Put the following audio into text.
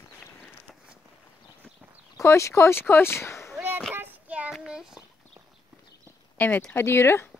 Koş koş koş. Buraya taş gelmiş. Evet, hadi yürü.